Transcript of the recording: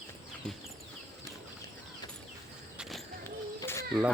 ஃபுல்லாக.